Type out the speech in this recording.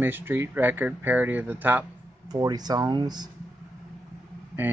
Street record parody of the top 40 songs.